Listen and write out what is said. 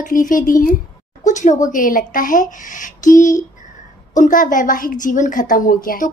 तकलीफें दी हैं। कुछ लोगों के लिए लगता है कि उनका वैवाहिक जीवन खत्म हो गया है। तो।